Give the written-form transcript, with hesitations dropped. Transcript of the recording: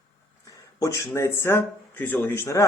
Почнеться фізіологічна реакція.